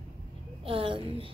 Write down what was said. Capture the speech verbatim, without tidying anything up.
Um.